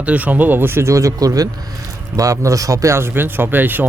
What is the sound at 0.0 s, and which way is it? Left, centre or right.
A man's voice, right.